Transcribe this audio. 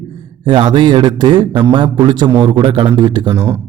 அதை எடுத்து நம்ம புளிச்ச மோர் கூட கலந்து விட்டுக்கணும்.